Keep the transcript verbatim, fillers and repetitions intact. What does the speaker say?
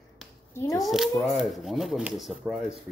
Do you know what it is? Surprise. One of them's a surprise for